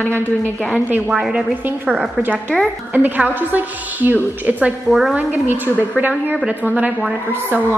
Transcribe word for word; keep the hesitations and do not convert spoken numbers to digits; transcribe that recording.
On doing again. They wired everything for a projector, and the couch is like huge. It's like borderline gonna be too big for down here, but it's one that I've wanted for so long.